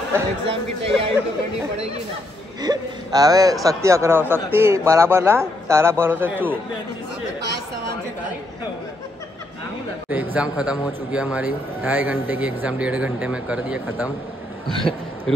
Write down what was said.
Exam की तैयारी तो करनी पड़ेगी ना। હવે શક્તિ અકરાવ, શક્તિ બરાબર ના, તારા ભરોસે છું। तो एग्ज़ाम ख़त्म हो चुकी है हमारी, 2.5 घंटे की एग्ज़ाम 1.5 घंटे में कर दिए ख़त्म।